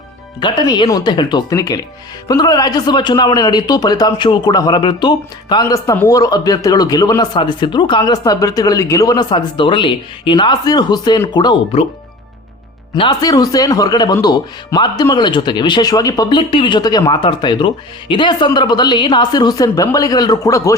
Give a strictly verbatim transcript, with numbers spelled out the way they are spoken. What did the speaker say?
ಘಟನೆ ಏನು ಅಂತ ಹೇಳ್ತಾ ಹೋಗ್ತೀನಿ, ಕೇಳಿ. ಬಂಧುಗಳ, ರಾಜ್ಯಸಭಾ ಚುನಾವಣೆ ನಡೆಯಿತು, ಫಲಿತಾಂಶವೂ ಕೂಡ ಹೊರಬೀಳ್ತು. ಕಾಂಗ್ರೆಸ್ನ ಮೂವರು ಅಭ್ಯರ್ಥಿಗಳು ಗೆಲುವನ್ನ ಸಾಧಿಸಿದ್ರು. ಕಾಂಗ್ರೆಸ್ನ ಅಭ್ಯರ್ಥಿಗಳಲ್ಲಿ ಗೆಲುವನ್ನ ಸಾಧಿಸಿದವರಲ್ಲಿ ಈ ನಾಸೀರ್ ಹುಸೇನ್ ಕೂಡ ಒಬ್ರು. ನಾಸೀರ್ ಹುಸೇನ್ ಹೊರಗಡೆ ಬಂದು ಮಾಧ್ಯಮಗಳ ಜೊತೆಗೆ, ವಿಶೇಷವಾಗಿ ಪಬ್ಲಿಕ್ ಟಿವಿ ಜೊತೆಗೆ ಮಾತಾಡ್ತಾ ಇದ್ರು. ಇದೇ ಸಂದರ್ಭದಲ್ಲಿ ನಾಸೀರ್ ಹುಸೇನ್ ಬೆಂಬಲಿಗರೆಲ್ಲರೂ ಕೂಡ ಘೋಷಣೆ.